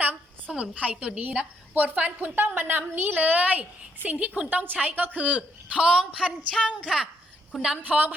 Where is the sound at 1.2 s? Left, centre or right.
Right.